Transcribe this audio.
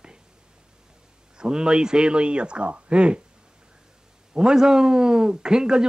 そんな威勢のいいやつか。ええ。お前さん、喧嘩。